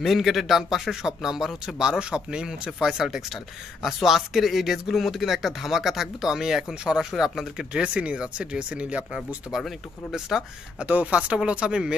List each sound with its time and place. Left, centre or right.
0.0 s speech: centre
7.7 s speech: right
10.3 s speech: centre
10.8 s speech: right